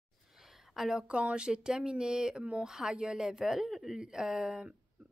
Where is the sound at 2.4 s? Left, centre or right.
Right.